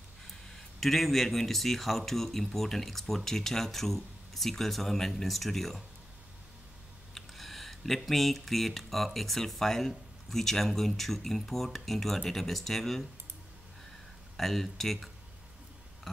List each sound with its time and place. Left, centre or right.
0.3 s speech: centre
7.2 s speech: centre
14.3 s speech: centre